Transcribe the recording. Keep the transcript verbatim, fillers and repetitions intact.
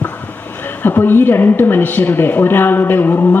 അപ്പോൾ ഈ രണ്ട് മനുഷ്യരുടെ, ഒരാളുടെ ഓർമ്മ.